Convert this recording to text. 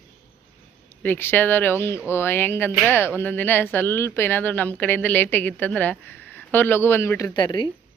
ರಿಕ್ಷಾದವ್ರು ಹೆಂಗಂದ್ರೆ ಒಂದೊಂದು ದಿನ ಸ್ವಲ್ಪ ಏನಾದರೂ ನಮ್ಮ ಕಡೆಯಿಂದ ಲೇಟ್ ಆಗಿತ್ತಂದ್ರೆ ಅವ್ರು ಲಘು ಬಂದ್ಬಿಟ್ಟಿರ್ತಾರೆ ರೀ.